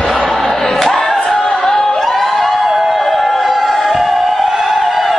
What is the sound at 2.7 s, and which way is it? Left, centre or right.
Music, centre.